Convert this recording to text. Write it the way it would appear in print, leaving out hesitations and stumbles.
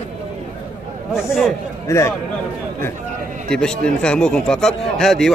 لا باش نفهموكم فقط هذه.